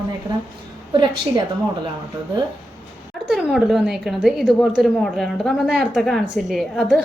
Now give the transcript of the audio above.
വന്നേക്കണ ഒരു രക്ഷയില്ലാത്ത മോഡലാണ് കേട്ടോ ഇത്. അടുത്തൊരു മോഡൽ വന്നേക്കണത് ഇതുപോലത്തെ ഒരു മോഡലാണ് കേട്ടോ. നമ്മൾ നേരത്തെ കാണിച്ചില്ലേ, അത്.